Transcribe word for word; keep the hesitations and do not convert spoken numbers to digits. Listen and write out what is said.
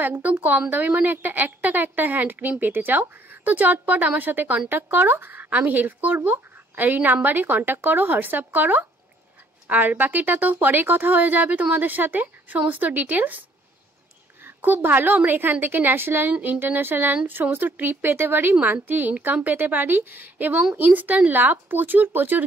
একদম কম দামে, মানে একটা এক টাকা একটা হ্যান্ড ক্রিম পেতে চাও, তো চটপট আমার সাথে কন্ট্যাক্ট করো, আমি হেল্প করব। এই নাম্বারে কন্ট্যাক্ট করো, হোয়াটসঅ্যাপ করো, আর বাকিটা তো পরেই কথা হয়ে যাবে তোমাদের সাথে সমস্ত ডিটেলস। খুব ভালো, আমরা এখান থেকে ন্যাশনাল ইন্টারন্যাশনাল সমস্ত ট্রিপ পেতে পারি, মান্থলি ইনকাম পেতে পারি এবং ইনস্ট্যান্ট লাভ, প্রচুর প্রচুর।